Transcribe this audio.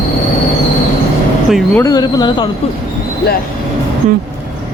അപ്പോൾ ഇങ്ങോട്ട് കയറിയപ്പോൾ നല്ല തണുപ്പ്. അല്ലേ? ഉം.